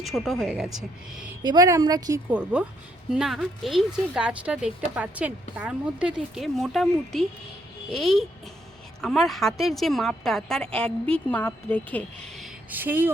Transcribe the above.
ছোট হয়ে গেছে। এবার আমরা কি করব না, এই যে গাছটা দেখতে পাচ্ছেন তার মধ্যে থেকে মোটামুটি এই আমার হাতের যে মাপটা তার এক বিঘ মাপ রেখে সেই।